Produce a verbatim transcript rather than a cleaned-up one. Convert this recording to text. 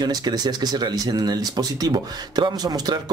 Que deseas que se realicen en el dispositivo. Te vamos a mostrar